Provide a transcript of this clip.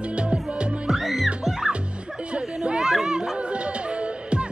Si lo vuelvo a ver mañana, diré que no me conoce.